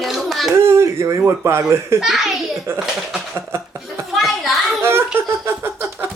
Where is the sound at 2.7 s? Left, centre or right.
Right.